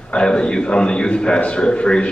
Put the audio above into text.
I'm the youth pastor at Fraser.